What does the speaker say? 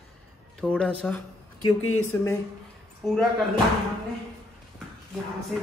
थोड़ा सा, क्योंकि इसमें पूरा करना है हमने। यहाँ से।